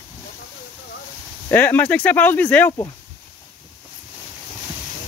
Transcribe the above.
É, mas tem que separar os bezerros, pô.